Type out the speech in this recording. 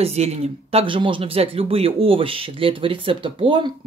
Зелени. Также можно взять любые овощи для этого рецепта по